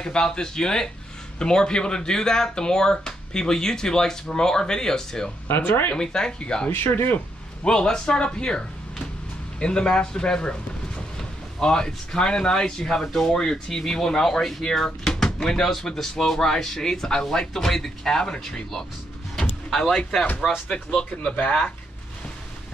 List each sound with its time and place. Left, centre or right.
0.0 s speech: left
5.5 s speech: left
5.9 s speech: centre
6.7 s speech: left
7.6 s speech: centre
11.6 s speech: centre
20.6 s speech: left